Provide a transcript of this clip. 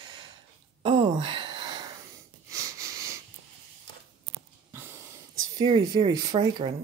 Oh, it's very, very fragrant.